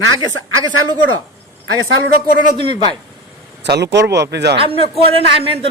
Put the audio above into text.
না, আগে চালু করো, আগে চালুটা করো না তুমি ভাই। চালু করবো, আপনি যান। আপনি করেন, আমি।